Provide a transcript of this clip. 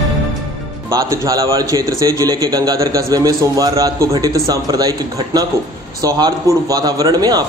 बात झालावाड़ क्षेत्र से। जिले के गंगाधर कस्बे में सोमवार रात को घटित सांप्रदायिक घटना को सौहार्दपूर्ण वातावरण में।